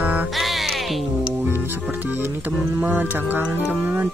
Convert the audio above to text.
Tuh, ini seperti ini teman-teman cangkangnya teman-teman.